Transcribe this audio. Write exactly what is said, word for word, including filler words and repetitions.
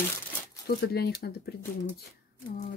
Что-то для них надо придумать.